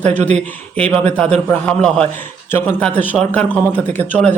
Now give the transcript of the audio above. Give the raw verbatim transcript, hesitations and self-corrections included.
যদি এইভাবে তাদের উপর হামলা হয়, যখন তাদের সরকার ক্ষমতা থেকে চলে।